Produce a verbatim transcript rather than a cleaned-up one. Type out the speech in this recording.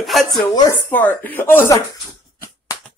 That's the worst part. I was like.